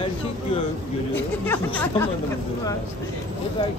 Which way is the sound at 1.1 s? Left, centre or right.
Centre.